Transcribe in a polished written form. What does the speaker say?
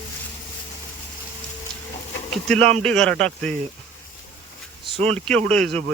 किती लांब ढिगारा टाकते. सोंड केवढं आहे जबर.